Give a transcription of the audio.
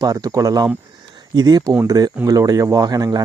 பார்த்து கொள்ளலாம். இதே போன்று உங்களுடைய வாகனங்கள்.